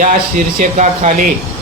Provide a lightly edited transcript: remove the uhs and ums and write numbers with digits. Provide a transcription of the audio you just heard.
या शीर्षकाखाली.